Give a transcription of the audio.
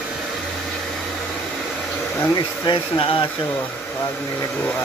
Ang stress na aso, pag niliguan.